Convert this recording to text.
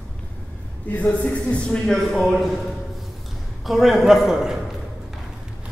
He's a 63 years old choreographer.